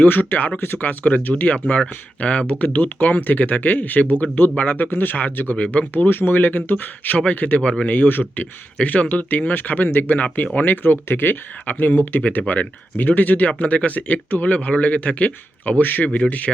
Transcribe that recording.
এই ওষুধটি আরও কিছু কাজ করে, যদি আপনার বুকে দুধ কম থেকে থাকে, সেই বুকের দুধ বাড়াতেও কিন্তু সাহায্য করবে এবং পুরুষ মহিলা কিন্তু সবাই খেতে পারবেন এই ওষুধটি। এটি অন্তত 3 মাস খাবেন, দেখবেন আপনি অনেক রোগ থেকে আপনি মুক্তি পেতে পারেন। ভিডিওটি যদি আপনাদের কাছে একটু হলে ভালো লেগে থাকে, অবশ্যই ভিডিওটি শেয়ার।